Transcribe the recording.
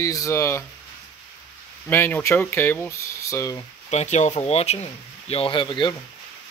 These manual choke cables. So thank y'all for watching, and y'all have a good one.